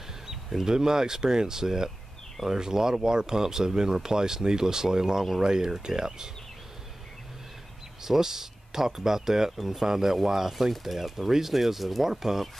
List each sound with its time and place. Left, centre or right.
0.7 s speech: centre
8.0 s speech: centre